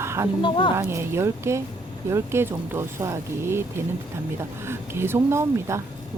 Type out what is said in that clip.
한 고랑에 10개 정도 수확이 되는 듯 합니다. 계속 나옵니다.